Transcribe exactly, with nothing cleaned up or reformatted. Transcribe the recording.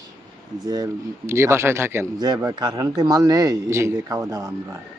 যে যে বাসায় থাকেন, যে কারখানাতে মাল নেই, এখান দিয়ে খাওয়া দাওয়া আমরা।